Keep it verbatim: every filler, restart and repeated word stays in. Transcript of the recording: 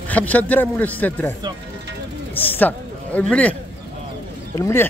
خمسة دراهم ولا ستة دراهم؟ ستة. المليح المليح.